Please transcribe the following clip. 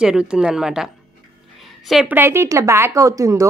జరుగుతుందన్నమాట. సో ఎప్పుడైతే ఇట్లా బ్యాక్ అవుతుందో